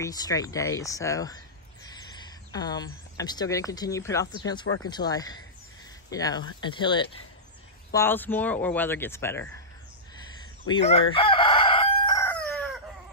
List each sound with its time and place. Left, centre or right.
0.0 s speech: centre
10.7 s chicken: centre